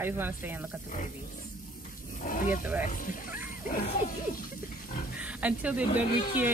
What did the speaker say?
I just want to stay and look at the babies. Forget the rest. Until they're done with here.